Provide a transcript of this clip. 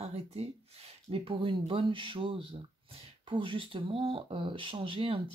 Arrêter, mais pour une bonne chose, pour justement changer un petit